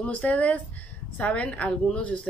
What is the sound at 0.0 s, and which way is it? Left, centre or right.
Speech, left.